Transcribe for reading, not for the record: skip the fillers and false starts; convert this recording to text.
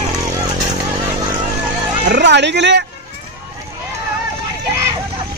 राडी गेली.